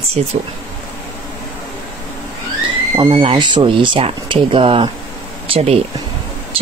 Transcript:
7组。我们来数一下这个，这里。